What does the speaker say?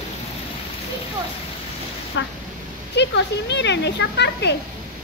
Chicos, y miren esa parte.